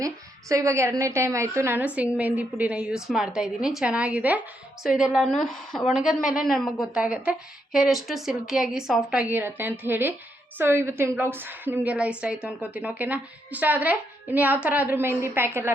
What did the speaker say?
So ಇವಾಗ ಎರಡನೇ time ಆಯಿತು ನಾನು ಸಿಂಗ್ ಮೆಹಂದಿ ಪುಡಿನ ಯೂಸ್ ಮಾಡ್ತಾಯಿದ್ದೀನಿ, ಚೆನ್ನಾಗಿದೆ. ಸೊ ಇದೆಲ್ಲನೂ ಒಣಗಿದ ಮೇಲೆ ನಮಗೆ ಗೊತ್ತಾಗುತ್ತೆ ಹೇರ್ ಎಷ್ಟು ಸಿಲ್ಕಿಯಾಗಿ ಸಾಫ್ಟಾಗಿ ಇರುತ್ತೆ ಅಂತ ಹೇಳಿ. ಸೊ ಇವತ್ತಿನ ಬ್ಲಾಗ್ಸ್ ನಿಮಗೆಲ್ಲ ಇಷ್ಟ ಆಯಿತು ಅನ್ಕೋತೀನಿ, ಓಕೆನಾ? ಇಷ್ಟ ಆದರೆ ಇನ್ನು ಯಾವ ಥರ ಆದರೂ ಮೆಹಂದಿ ಪ್ಯಾಕೆಲ್ಲ.